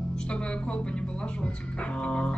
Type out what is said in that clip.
Чтобы колба не была желтенькая.